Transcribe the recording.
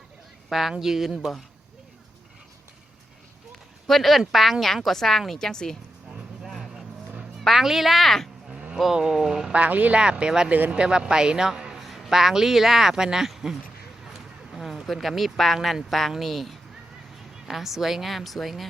ปางยืนบ่ เพิ่นเอิ้นปางหยังก่อสร้างนี่จังสิ ปางลีลาโอ้ปางลีลาแปลว่าเดินแปลว่าไปเนาะปางลีลาพะนะ เพิ่นก็มีปางนั่นปางนี่ อ่ะสวยงามสวยงาม